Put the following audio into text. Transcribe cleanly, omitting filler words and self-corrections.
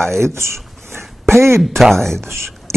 Tithes, paid tithes.